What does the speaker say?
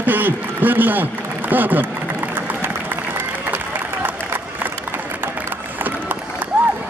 Bindla Gautam.